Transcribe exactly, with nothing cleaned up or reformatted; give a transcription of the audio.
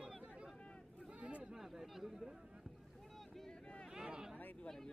ᱛᱤᱱᱟᱹᱜ ᱥᱮᱬᱟ ᱛᱟᱭ ᱠᱩᱲᱤ ᱜᱤᱫᱽᱨᱟᱹ?